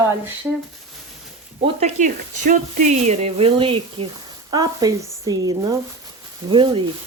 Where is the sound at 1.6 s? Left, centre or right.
Centre.